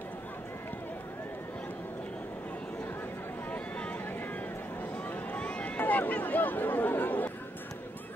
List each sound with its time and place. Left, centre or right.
5.3 s run: left
5.8 s speech: left